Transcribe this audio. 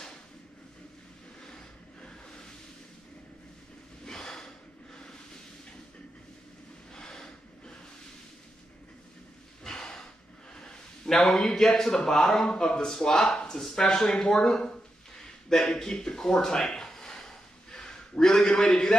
Now, when you get to the bottom of the squat, it's especially important that you keep the core tight. Really good way to do that.